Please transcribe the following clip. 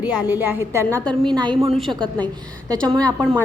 आलेले आहेत, त्यांना तर मी नाही म्हणू शकत नाही. त्याच्यामुळे आपण.